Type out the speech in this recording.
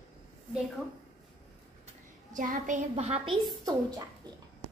देखो जहाँ पे है वहाँ पे ही सो जाती है।